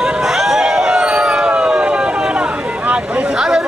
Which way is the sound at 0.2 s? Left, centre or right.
Centre.